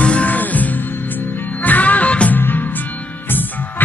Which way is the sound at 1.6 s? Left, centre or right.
Left.